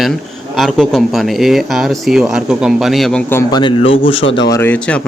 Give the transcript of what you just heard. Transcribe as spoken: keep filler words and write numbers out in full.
Arco company, A R C O, Arco company এবং কোম্পানির logo সহ দেওয়া রয়েছে।